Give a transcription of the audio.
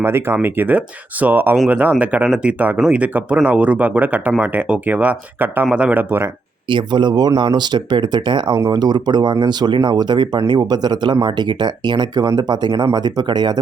மாதிரி காமிக்குது. ஸோ அவங்க தான் அந்த கடனை தீர்த்தாகணும். இதுக்கப்புறம் நான் ஒரு ரூபா கூட கட்ட மாட்டேன். ஓகேவா? கட்டாமல் தான் விட போகிறேன். எவ்வளவோ நானும் ஸ்டெப் எடுத்துட்டேன். அவங்க வந்து உருப்படுவாங்கன்னு சொல்லி நான் உதவி பண்ணி உபத்திரத்தில் மாட்டிக்கிட்டேன். எனக்கு வந்து பார்த்திங்கன்னா மதிப்பு கிடையாது.